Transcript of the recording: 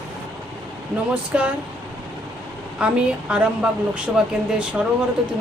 নমস্কার, আমি আরামবাগ লোকসভা কেন্দ্রের সর্বভারতীয়।